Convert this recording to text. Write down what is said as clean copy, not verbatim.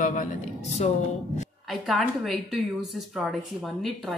వాళ్ళది. So I can't wait to use this products. ఇవన్నీ try.